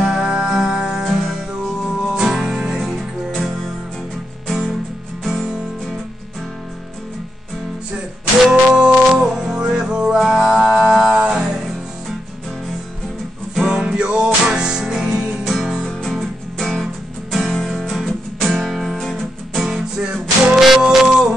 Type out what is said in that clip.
Maker. Said, whoa, river, rise from your sleep. Said, whoa.